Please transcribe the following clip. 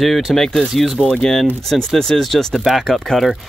Do to make this usable again, since this is just a backup cutter.